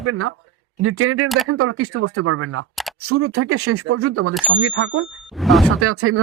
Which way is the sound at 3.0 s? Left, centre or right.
Right.